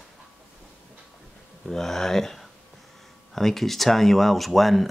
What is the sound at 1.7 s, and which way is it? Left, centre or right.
Speech, centre.